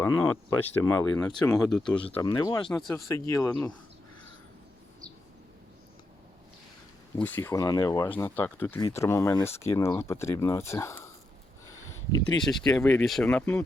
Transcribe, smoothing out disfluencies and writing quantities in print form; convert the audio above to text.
Ну, от бачите, малина. В цьому году теж там не важно це все діло. Ну, в усіх вона не важна. Так, тут вітром у мене скинуло, потрібно оце. І трішечки вирішив напнути.